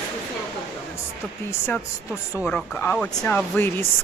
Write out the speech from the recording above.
150-140. А оця.